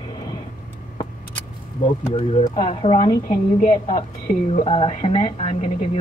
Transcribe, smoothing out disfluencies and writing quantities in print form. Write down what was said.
Loki, are you there? Harani, can you get up to Hemet? I'm going to give you